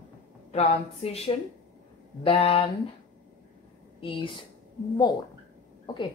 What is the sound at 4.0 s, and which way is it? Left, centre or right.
Speech, left.